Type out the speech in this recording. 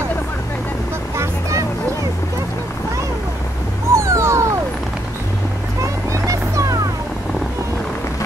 But down here, there's no fireworks. Whoa! Turn them aside.